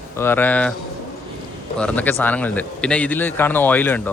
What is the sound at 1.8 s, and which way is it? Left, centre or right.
A man's voice, centre.